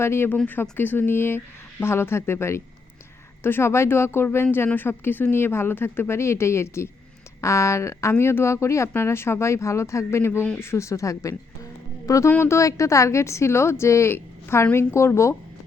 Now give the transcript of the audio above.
পারি এবং সব কিছু নিয়ে ভালো থাকতে পারি। তো সবাই দোয়া করবেন যেন সব কিছু নিয়ে ভালো থাকতে পারি, এটাই আর কি। আর আমিও দোয়া করি আপনারা সবাই ভালো থাকবেন এবং সুস্থ থাকবেন। প্রথমত একটা টার্গেট ছিল যে ফার্মিং করব।